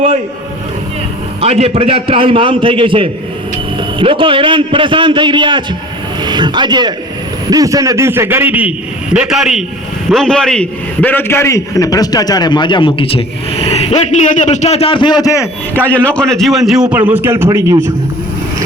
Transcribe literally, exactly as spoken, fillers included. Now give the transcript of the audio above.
હોય, આજે પ્રજા ત્રાહિમામ થઈ ગઈ છે. લોકો હેરાન પરેશાન થઈ રહ્યા છે. આજે દિવસે ને દિવસે ગરીબી, બેકારી, મોંઘવારી, બેરોજગારી અને ભ્રષ્ટાચારે માજા મૂકી છે. એટલી હદે ભ્રષ્ટાચાર થયો છે કે આજે લોકોને જીવન જીવવું પણ મુશ્કેલ પડી ગયું છે.